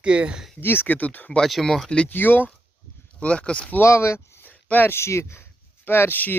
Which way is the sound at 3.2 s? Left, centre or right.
Left.